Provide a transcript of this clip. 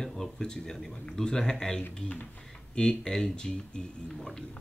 और कुछ चीज़ें आने वाली। दूसरा है algae, ALGEE model.